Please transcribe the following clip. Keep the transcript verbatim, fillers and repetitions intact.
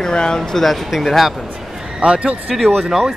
Around, so that's the thing that happens. Uh, Tilt Studio wasn't always